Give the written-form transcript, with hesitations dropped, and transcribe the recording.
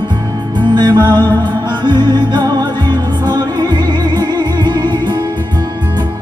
내 마음 무거워지는 소리.